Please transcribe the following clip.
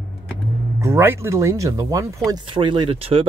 Great little engine, the 1.3 litre turbo.